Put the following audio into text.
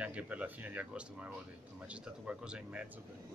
Anche per la fine di agosto, come avevo detto, ma c'è stato qualcosa in mezzo per cui.